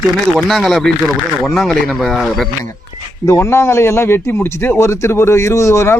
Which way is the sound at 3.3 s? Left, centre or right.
Left.